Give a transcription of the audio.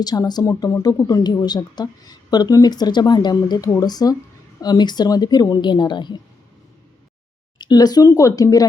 छान असं मोठं मोठं कुटून घेऊ शकता. परत मी मिक्सरच्या भांड्यामध्ये थोडंसं मिक्सरमध्ये फिरवून घेणार आहे. लसूण, कोथिंबीर.